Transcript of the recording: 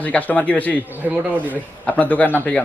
Customer কি বেশি? ভাই মোটামুটি ভাই। আপনার দোকানের নাম ঠিকানা?